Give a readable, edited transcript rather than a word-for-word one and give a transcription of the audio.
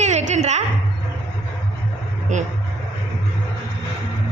పెట్టిండ్రా?